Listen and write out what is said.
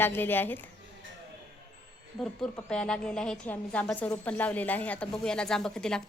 लागलेले आहेत, भरपूर पपया लागलेल्या आहेत. हे आम्ही जांबाचं रोप पण लावलेलं आहे. आता बघू याला जांब कधी लागतं.